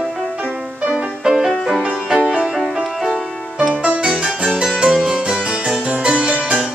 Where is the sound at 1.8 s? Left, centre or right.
Right.